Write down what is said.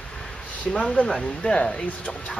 심한 건 아닌데 여기서 조금.